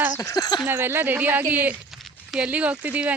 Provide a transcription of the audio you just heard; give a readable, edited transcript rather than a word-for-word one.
ನಾವೆಲ್ಲ ರೆಡಿಯಾಗಿ ಎಲ್ಲಿಗೆ ಹೋಗ್ತಿದೀವಿ?